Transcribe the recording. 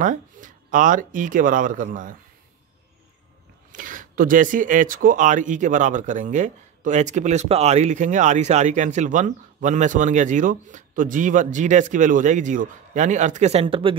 है RE के बराबर करना है। तो जैसे h को RE के बराबर करेंगे तो h के प्लेस पर RE लिखेंगे, RE से RE cancel, 1, 1 में से 1 गया 0, तो जी डैश की वैल्यू हो जाएगी 0। यानी अर्थ के सेंटर पे।